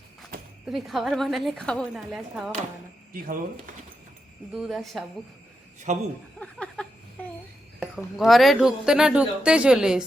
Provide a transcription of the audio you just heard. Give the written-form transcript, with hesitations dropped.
তুমি খাবার বানালে খাবো, নাহলে আর খাওয়া হবে না। কি খাবো? দুধ আর সাবু। সাবু। দেখো, ঘরে ঢুকতে না ঢুকতে চলে।